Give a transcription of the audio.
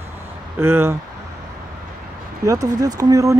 Iată, vedeți cum ironie.